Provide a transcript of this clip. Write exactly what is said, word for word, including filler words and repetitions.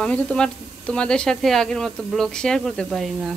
আমি তো তোমার তোমাদের সাথে আগের মতো ব্লগ শেয়ার করতে পারি না।